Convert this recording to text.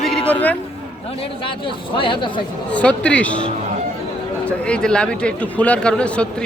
বিক্রি করবেন? 36। আচ্ছা, এই যে লাভিটা একটু ফুলার কারণে 36।